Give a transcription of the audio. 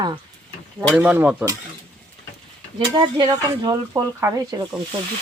পরিমাণ মতন। যে যার যেরকম ঝোল ফোল খাবে সেরকম সবজি।